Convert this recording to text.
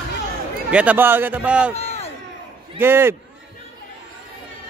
Get the ball, get the ball. Give.